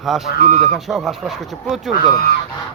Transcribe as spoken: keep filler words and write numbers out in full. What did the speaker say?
হাঁসগুলো দেখেন সব হাঁসফাঁস করছে, প্রচুর গরম।